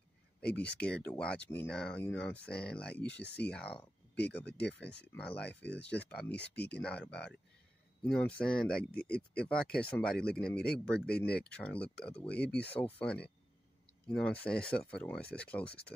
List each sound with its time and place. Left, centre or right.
0.5 s speech: centre
4.5 s speech: left
5.1 s speech: centre